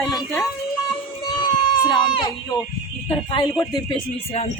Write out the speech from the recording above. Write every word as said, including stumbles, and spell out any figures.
అంటే శ్రావంతి, అయ్యో ఇక్కడ కాయలు కూడా తెంపేసింది శ్రావంతి.